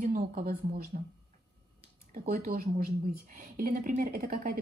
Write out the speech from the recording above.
Одиноко, возможно. Такое тоже может быть. Или, например, это какая-то